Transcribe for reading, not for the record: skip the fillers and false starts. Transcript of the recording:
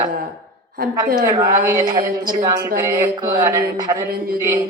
한편 왕의 다른 지방들에 거하는 다른 유대인.